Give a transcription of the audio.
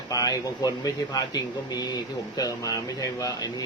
ไปบางคนไม่ใช่พระจริงก็มีที่ผมเจอมาไม่ใช่ว่าไอ้นี่